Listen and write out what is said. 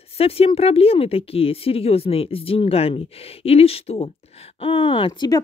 Совсем проблемы такие серьезные с деньгами? Или что? А, тебя